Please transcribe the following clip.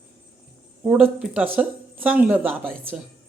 उडद पीठ असं चांगलं दाबायचं.